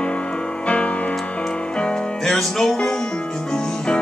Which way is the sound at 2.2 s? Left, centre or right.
Centre.